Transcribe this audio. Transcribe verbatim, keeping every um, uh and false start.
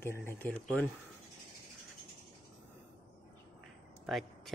Gil na gil pun. Pacak.